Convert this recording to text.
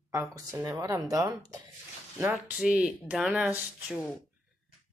Ako se ne varam, da. Znači, danas ću